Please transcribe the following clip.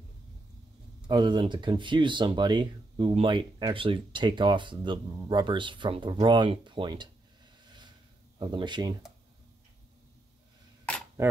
Other than to confuse somebody who might actually take off the rubbers from the wrong point of the machine.